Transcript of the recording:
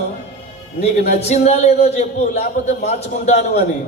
నీకు నచ్చిందా లేదో చెప్పు, లేకపోతే మార్చుకుంటాను అని.